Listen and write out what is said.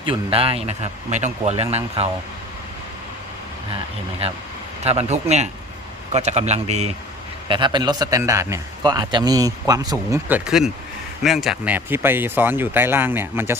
หยุ่นได้นะครับ ไม่ต้องกลัวเรื่องนั่งเพลา ฮะเห็นไหมครับ ถ้าบรรทุกเนี่ย ก็จะกำลังดี แต่ถ้าเป็นรถ standard เนี่ยก็อาจจะมีความสูงเกิดขึ้น เนื่องจากแหนบที่ไปซ้อนอยู่ใต้ล่างเนี่ยมันจะ